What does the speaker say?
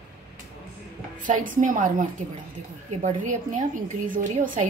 Sides में मार मार के बढ़ाओ। देखो ये बढ़ रही है अपने आप, इंक्रीज हो रही है और साइड।